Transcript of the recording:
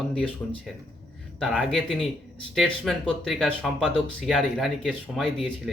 দিয়ে শুনছেন। তার আগে তিনি স্টেটসম্যান পত্রিকার সম্পাদক সিআর ইরানিকে সময় দিয়েছিলেন।